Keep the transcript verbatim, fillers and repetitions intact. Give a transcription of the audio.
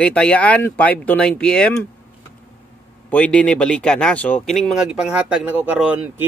Tayaan five to nine P M. Pwede ni balikan ha. So kining mga gipanghatag nako karon.